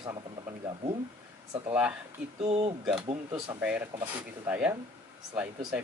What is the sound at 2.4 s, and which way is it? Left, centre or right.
Speech, right.